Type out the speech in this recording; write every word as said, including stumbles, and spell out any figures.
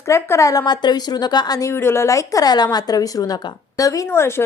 Subscribe करायला मात्र विसरू नका आणि व्हिडिओला लाईक करायला मात्र विसरू नका. नवीन वर्ष.